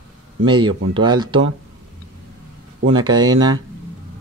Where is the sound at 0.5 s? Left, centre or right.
Centre.